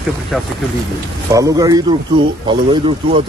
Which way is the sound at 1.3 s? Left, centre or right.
Centre.